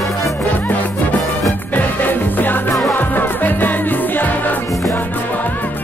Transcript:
Vete, Misiana Guana, vete, Misiana, Misiana Guana.